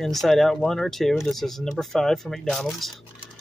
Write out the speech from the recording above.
Inside Out 1 or 2. This is number 5 for McDonald's.